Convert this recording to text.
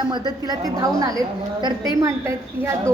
मदतीला ते धावून आले. तर ते म्हणतायत की ह्या.